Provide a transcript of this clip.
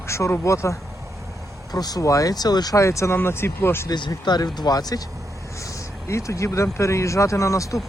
Що робота просувається, лишається нам на цій площі десь гектарів 20. І тоді будемо переїжджати на наступну.